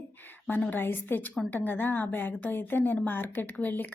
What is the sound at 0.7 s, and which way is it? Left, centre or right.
A woman's voice, left.